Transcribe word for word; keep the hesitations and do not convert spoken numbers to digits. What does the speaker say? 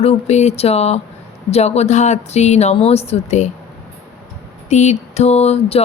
রূপে চ জগদ্ধাত্রী নমস্তুতে। তীর্থ।